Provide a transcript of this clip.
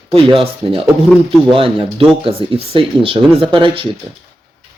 Пояснення, обґрунтування, докази і все інше. Ви не заперечуєте?